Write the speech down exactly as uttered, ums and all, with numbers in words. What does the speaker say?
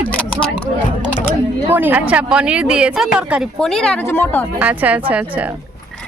পনির। আচ্ছা, পনির দিয়েছে। তরকারি, পনির আর হচ্ছে মটর। আচ্ছা আচ্ছা আচ্ছা।